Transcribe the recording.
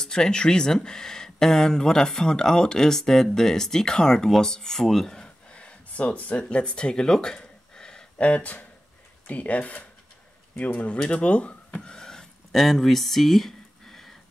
Strange reason, and what I found out is that the SD card was full. So let's take a look at df human readable, and we see